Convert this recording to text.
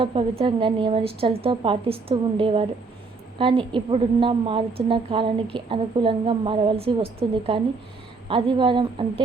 పవిత్రంగా నియమనిష్టలతో పాటిస్తూ ఉండేవారు. కానీ ఇప్పుడున్న మారుతున్న కాలానికి అనుకూలంగా మారవలసి వస్తుంది. కానీ ఆదివారం అంటే.